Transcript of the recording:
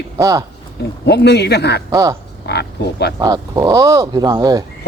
61 อีกต่างหาก ปาดโถปาด ปาดโถพี่น้องเอ้ย